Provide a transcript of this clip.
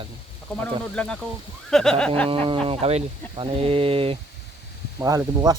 Ako manonood lang ako. Sa ating kawil. Paano eh, makahalo ito bukas.